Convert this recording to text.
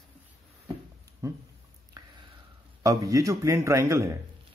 अब ये जो प्लेन ट्रायंगल है।